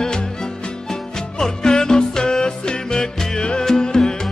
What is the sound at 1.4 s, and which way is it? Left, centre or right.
Music, left.